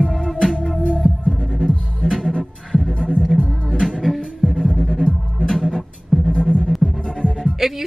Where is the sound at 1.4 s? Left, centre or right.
Left.